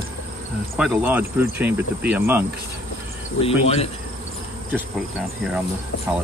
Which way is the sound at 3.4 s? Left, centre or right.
Left.